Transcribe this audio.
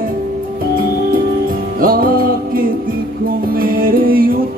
आके दिल को मेरे यूं।